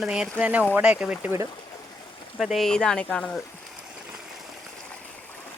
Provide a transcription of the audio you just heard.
നേരത്തെ തന്നെ ഓടയൊക്കെ വെട്ടിവിടും. അപ്പോൾ ദേ ഇതാണ് ഈ കാണുന്നത്.